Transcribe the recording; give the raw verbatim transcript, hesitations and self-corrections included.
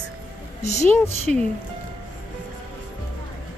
Gente!